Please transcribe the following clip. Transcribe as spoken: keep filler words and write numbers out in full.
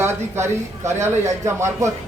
जिल्हाधिकारी कार्यालय यांच्या मार्फत.